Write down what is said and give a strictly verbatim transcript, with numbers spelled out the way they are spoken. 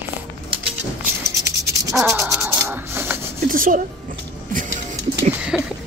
Uh, It's a sweater.